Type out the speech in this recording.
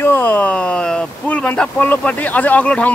यो पुलभन्दा पल्लोपट्टि अझै अग्लो ठाउँ।